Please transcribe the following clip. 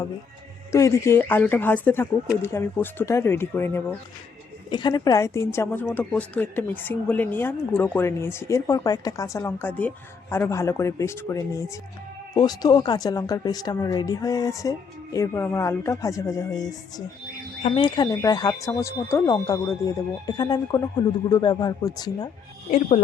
হবে। তো এদিকে আলুটা ভাজতে থাকুক, ওইদিকে আমি পোস্তটা রেডি করে নেব। এখানে প্রায় 3 চামচ মতো পোস্ত একটা মিক্সিং বলে নিয়ে আমি গুঁড়ো করে নিয়েছি। এরপর কয়েকটা কাঁচা লঙ্কা দিয়ে আরও ভালো করে পেস্ট করে নিয়েছি। পোস্ত ও কাঁচা লঙ্কার পেস্ট আমার রেডি হয়ে গেছে। এরপর আমার আলুটা ভাজা ভাজা হয়ে এসেছে। আমি এখানে প্রায় হাফ চামচ মতো লঙ্কা গুঁড়ো দিয়ে দেবো। এখানে আমি কোনো হলুদ গুঁড়ো ব্যবহার করছি না। এরপর।